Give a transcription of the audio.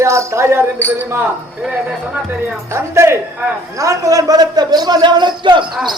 யார் தாயார் என்று தெரியுமா? சொன்னா தெரியும். தந்தை நான்முகன் பலத்த பெருமதேவனுக்கும்.